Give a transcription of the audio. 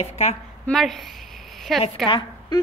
Marchewka.